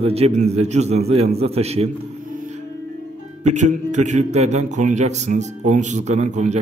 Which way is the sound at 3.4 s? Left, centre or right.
Right.